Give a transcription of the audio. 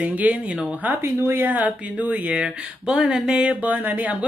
Singing, you know, Happy New Year, Happy New Year, bonne année, bonne année. I'm going